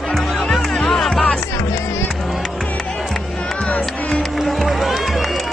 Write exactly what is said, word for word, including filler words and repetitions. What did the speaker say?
No, basta.